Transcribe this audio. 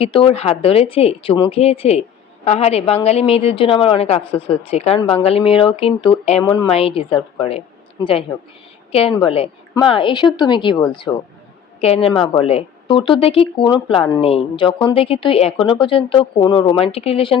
কি তোর হাত ধরেছে, চুমু খেয়েছে? আহারে, বাঙালি মেয়েদের জন্য আমার অনেক আফসোস হচ্ছে, কারণ বাঙালি মেয়েরাও কিন্তু এমন মাই ডিজার্ভ করে। যাই হোক, কেরেন বলে, মা এসব তুমি কি বলছো? কেরেনের মা বলে, তোর তো দেখি কোনো প্ল্যান নেই, যখন দেখি তুই এখনো পর্যন্ত কোনো রোমান্টিক রিলেশন।